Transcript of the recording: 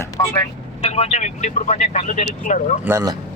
మా ఫ్రెండ్స్ కొంచెం ఇప్పుడు కొంచెం కళ్ళు తెరుస్తున్నారు. నాన్న.